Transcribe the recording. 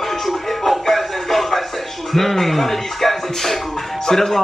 Neutral, hit both guys and girls bisexual. Look, ain't none of these guys integral. See, that's why.